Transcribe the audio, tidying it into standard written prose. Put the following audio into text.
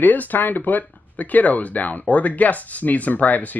It is time to put the kiddos down, or the guests need some privacy.